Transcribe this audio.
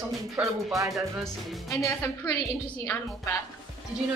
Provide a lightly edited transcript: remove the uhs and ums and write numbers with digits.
Some incredible biodiversity. And there are some pretty interesting animal facts. Did you know